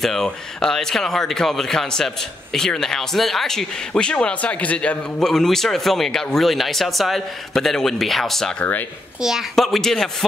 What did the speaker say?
Though it's kind of hard to come up with a concept here in the house. And then actually, we should have went outside because when we started filming, it got really nice outside, but then it wouldn't be house soccer, right? Yeah. But we did have fun.